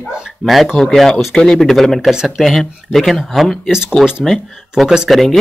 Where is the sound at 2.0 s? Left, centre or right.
Centre.